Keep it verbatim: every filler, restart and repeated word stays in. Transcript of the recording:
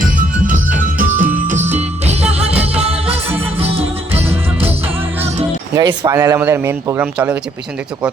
Guys, finally আমাদের main programme চালু গেছে। পিছন দেখছো কত।